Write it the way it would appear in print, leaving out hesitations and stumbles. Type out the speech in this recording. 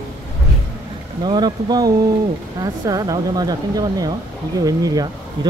나와라 푸바오. 아싸, 나오자마자 땡 잡았네요. 이게 웬일이야? 이런.